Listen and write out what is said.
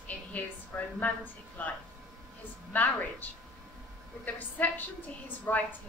In his romantic life, his marriage, with the reception to his writing.